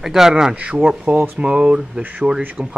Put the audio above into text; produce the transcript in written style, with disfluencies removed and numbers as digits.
I got it on short pulse mode, the shortest you can